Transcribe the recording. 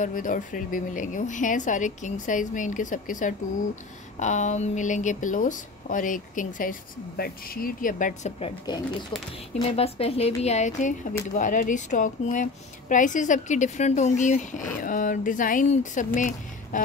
और without frill भी मिलेंगे। वो हैं सारे किंग साइज़ में, इनके सबके साथ 2 मिलेंगे पिलोस और एक king size bed sheet या बेड स्प्रेड कहेंगे इसको। ये मेरे पास पहले भी आए थे, अभी दोबारा रीस्टॉक हुए हैं। प्राइसेस सबकी डिफरेंट होंगी, डिज़ाइन सब में।